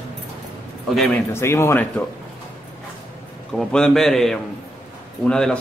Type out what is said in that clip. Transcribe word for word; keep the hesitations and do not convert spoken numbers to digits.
Ok, mi gente, seguimos con esto. Como pueden ver, eh, una de las